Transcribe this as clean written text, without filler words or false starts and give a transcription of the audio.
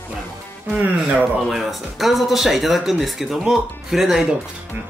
これも。うん、なるほど。思います。感想としてはいただくんですけども、触れないでおくと。